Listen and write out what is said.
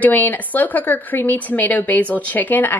Doing slow cooker creamy tomato basil chicken. I